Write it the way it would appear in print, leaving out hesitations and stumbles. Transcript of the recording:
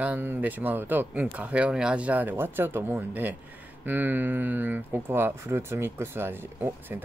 んでしまうと、うん、カフェオレの味だで終わっちゃうと思うんで、ここはフルーツミックス味を選択。